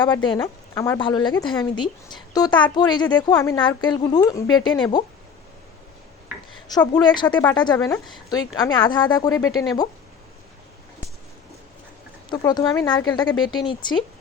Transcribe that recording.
আবার দেয় না, আমার ভালো লাগে তাই আমি দিই। তো তারপর এই যে দেখো আমি নারকেলগুলো বেটে নেব, সবগুলো একসাথে বাটা যাবে না, তো আমি আধা আধা করে বেটে নেব। তো প্রথমে আমি নারকেলটাকে বেটে নিচ্ছি।